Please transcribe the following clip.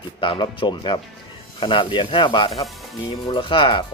ติดตามรับชมนะครับ ขนาดเหรียญ5 บาทนะครับ มีมูลค่า